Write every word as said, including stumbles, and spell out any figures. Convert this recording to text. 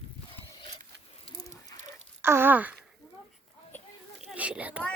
Aha. Şöyle.